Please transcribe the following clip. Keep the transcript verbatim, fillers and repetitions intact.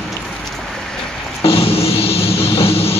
(no speech)